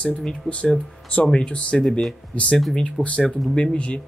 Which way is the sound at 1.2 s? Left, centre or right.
Left.